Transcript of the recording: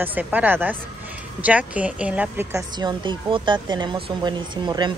Separadas, ya que en la aplicación de Ibotta tenemos un buenísimo reembolso.